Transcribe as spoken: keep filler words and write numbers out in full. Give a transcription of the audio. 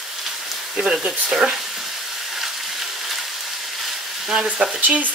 Give it a good stir. Now I just got the cheese.